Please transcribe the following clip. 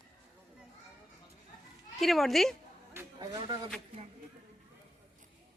কিরে বর্দি? 11 টাকা দক্ষিণা।